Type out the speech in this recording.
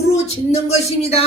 부르짖는 것입니다.